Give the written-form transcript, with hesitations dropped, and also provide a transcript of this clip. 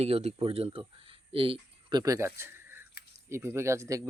ওদিক পর্যন্ত এই পেঁপে গাছ, এই পেঁপে গাছ দেখবে।